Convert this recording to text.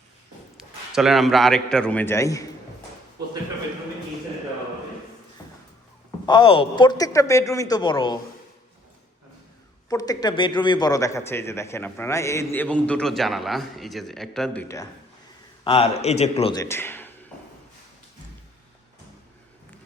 চলেন আমরা আরেকটা রুমে যাই। প্রত্যেকটা বেডরুমে কিং সাইজ দেওয়া হবে। ও, প্রত্যেকটা বেডরুমই তো বড়, প্রত্যেকটা বেডরুমই বড় দেখাচ্ছে। এই যে দেখেন আপনারা, এবং দুটো জানালা, এই যে একটা দুইটা, আর এই যে ক্লোজেট।